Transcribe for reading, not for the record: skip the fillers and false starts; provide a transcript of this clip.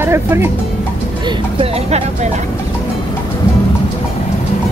El frío. Se dejara pelar.